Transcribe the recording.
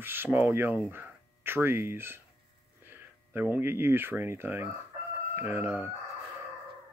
Small young trees. They won't get used for anything. And